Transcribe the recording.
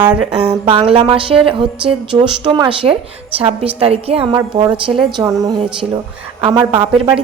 আর বাংলা মাসের হচ্ছে জ্যৈষ্ঠ মাসের 26 তারিখে আমার বড় ছেলের জন্ম হয়েছিল। আমার বাপের বাড়ি।